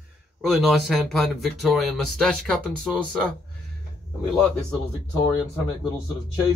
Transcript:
Really nice hand-painted Victorian moustache cup and saucer. And we like this little Victorian ceramic little sort of cheese.